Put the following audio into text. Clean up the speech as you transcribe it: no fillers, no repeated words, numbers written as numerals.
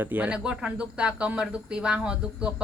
અત્યારે? મને ગોઠણ દુખતા, કમર દુખતી, વાહો દુખતો.